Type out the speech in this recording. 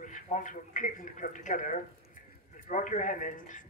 Responsible for keeping the club together was Roger Hemmings.